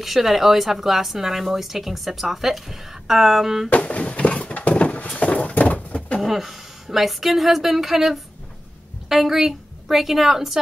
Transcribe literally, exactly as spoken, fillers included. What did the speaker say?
Make sure that I always have a glass and that I'm always taking sips off it. Um, my skin has been kind of angry, breaking out and stuff.